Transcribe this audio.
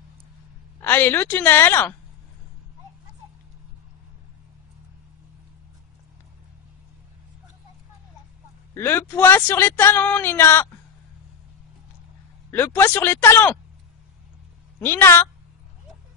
Allez, le tunnel. Le poids sur les talons, Nina. Le poids sur les talons. Nina.